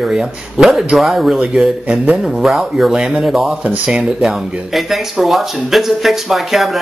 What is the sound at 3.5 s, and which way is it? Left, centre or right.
Speech, right.